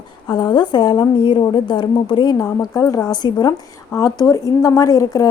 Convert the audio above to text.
அதாவது சேலம், ஈரோடு, தருமபுரி, நாமக்கல், ராசிபுரம், ஆத்தூர் இந்த மாதிரி இருக்கிற